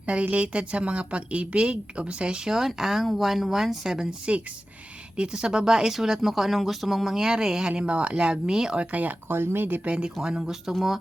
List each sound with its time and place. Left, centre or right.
0.0 s a woman's voice: right
5.1 s a woman's voice: centre
8.8 s speech: right
9.3 s speech: right
9.8 s speech: centre